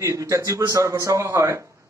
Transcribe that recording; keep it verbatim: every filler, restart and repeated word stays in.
দুইটা ত্রিভুজ সর্বসম হয়।